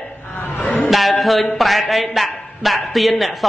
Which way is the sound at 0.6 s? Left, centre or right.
Left.